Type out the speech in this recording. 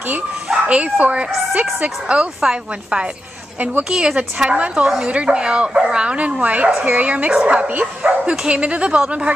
A4660515. And Wookie is a 10-month-old neutered male, brown and white terrier mixed puppy who came into the Baldwin Park